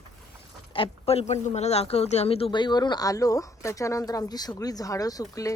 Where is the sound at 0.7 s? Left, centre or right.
Left.